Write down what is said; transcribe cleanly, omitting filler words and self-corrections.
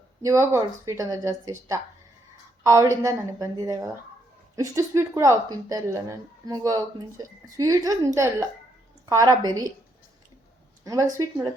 ಇವಾಗ ಅವಳಿಗೆ ಸ್ವೀಟ್ ಅಂದರೆ ಜಾಸ್ತಿ ಇಷ್ಟ. ಅವಳಿಂದ ನನಗೆ ಬಂದಿದೆ ಇವಾಗ. ಇಷ್ಟು ಸ್ವೀಟ್ ಕೂಡ ಅವಾಗ ತಿಂತಾ ಇಲ್ಲ ನಾನು. ಮಗು ಆಗೋಕೆ ಮುಂಚೆ ಸ್ವೀಟು ತಿಂತಾ ಇಲ್ಲ, ಖಾರ ಬೇರಿ. ಇವಾಗ ಸ್ವೀಟ್ ನೋಡೋಕೆ.